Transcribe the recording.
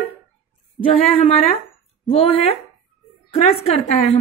जो है हमारा वो है क्रश करता है।